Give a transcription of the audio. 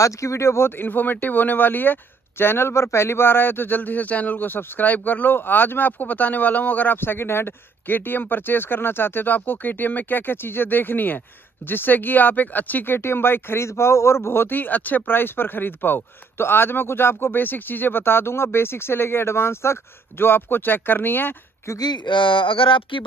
आज की वीडियो बहुत इन्फॉर्मेटिव होने वाली है। चैनल पर पहली बार आए तो जल्दी से चैनल को सब्सक्राइब कर लो। आज मैं आपको बताने वाला हूं, अगर आप second hand KTM purchase करना चाहते हैं तो आपको KTM में क्या क्या चीज़ें देखनी है जिससे कि आप एक अच्छी KTM bike खरीद पाओ और बहुत ही अच्छे प्राइस पर खरीद पाओ। तो आज मैं कुछ आपको बेसिक चीज़ें बता दूंगा, बेसिक से लेके एडवांस तक, जो आपको चेक करनी है। क्योंकि अगर आपकी